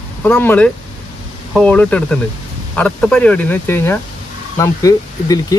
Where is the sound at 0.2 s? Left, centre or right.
Centre.